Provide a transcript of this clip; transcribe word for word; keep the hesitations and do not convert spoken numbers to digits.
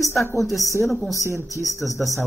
Está acontecendo com os cientistas da saúde?